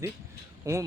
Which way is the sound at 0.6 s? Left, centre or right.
Right.